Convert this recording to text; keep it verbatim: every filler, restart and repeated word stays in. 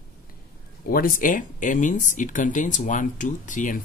What is A? A means it contains one, two, three and